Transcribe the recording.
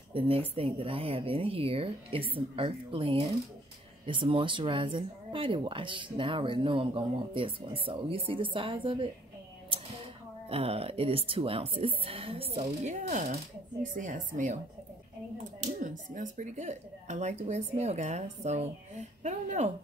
The next thing that I have in here is some Earth Blend. It's a moisturizing body wash. Now I already know I'm going to want this one. So you see the size of it? It is 2 ounces. So yeah, let me see how it smells. Smells pretty good. I like the way it smells, guys. So I don't know.